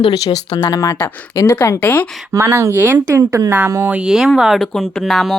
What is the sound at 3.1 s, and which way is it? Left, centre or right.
Speech, right.